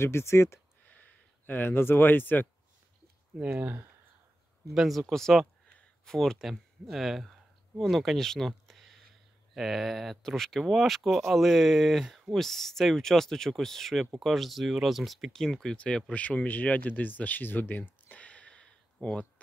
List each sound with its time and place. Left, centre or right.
0.0 s speech: left
0.8 s a sound: left
3.4 s speech: right
4.7 s speech: centre
10.6 s speech: centre
15.4 s speech: centre; by 17.8 s left
18.0 s a sound: left